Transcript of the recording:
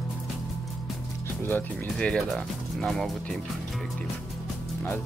Scuzați mizeria, dar n-am avut timp, efectiv.